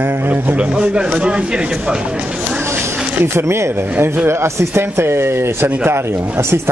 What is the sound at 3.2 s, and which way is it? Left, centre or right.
Speech, right.